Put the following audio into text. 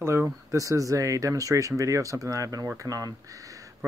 Hello, this is a demonstration video of something that I've been working on for